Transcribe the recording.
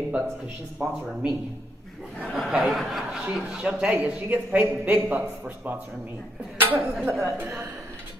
Bucks because she's sponsoring me. Okay? She'll tell you, she gets paid the big bucks for sponsoring me.